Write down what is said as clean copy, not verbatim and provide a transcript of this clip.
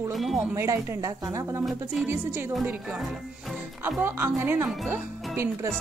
ഒന്ന് ഹോം മെയ്ഡായിട്ട് ഉണ്ടാക്കാമെന്ന്. അപ്പോൾ നമ്മളിപ്പോൾ സീരീസ് ചെയ്തുകൊണ്ടിരിക്കുകയാണല്ലോ. അപ്പോൾ അങ്ങനെ നമുക്ക് പിൻട്രസ്റ്റ്.